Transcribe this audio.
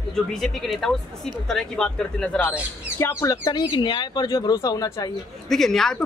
जो बीजेपी के नेता वो इसी तरह की बात करते नजर आ रहे हैं। क्या आपको लगता नहीं है कि न्याय पर जो है भरोसा होना चाहिए? देखिए, न्याय पर।